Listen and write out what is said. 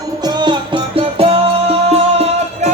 ক ক ক।